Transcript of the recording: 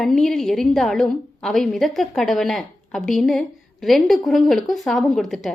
தண்ணீரில் எரிந்தாலும் அவை மிதக்க கடவன அப்படின்னு ரெண்டு குரங்குகளுக்கும் சாபம் கொடுத்துட்டார்.